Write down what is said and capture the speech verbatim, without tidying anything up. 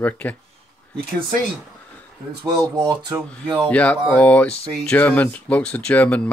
Ricky. You can see it's World War Two, you know. Yeah, oh, it's features. German. Looks a German.